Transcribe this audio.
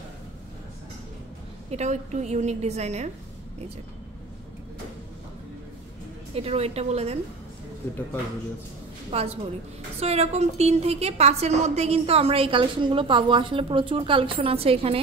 এটাও একটু ইউনিক ডিজাইনের। এই যে এটার ওয়েটটা বলে দেন। এটা 5 ভরি আছে। 5 ভরি। সো এরকম 3 থেকে 5-এর মধ্যে কিন্তু আমরা এই কালেকশনগুলো পাবো। আসলে প্রচুর কালেকশন আছে এখানে।